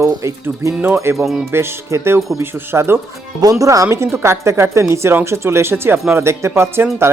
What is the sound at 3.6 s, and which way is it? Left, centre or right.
Speech, right.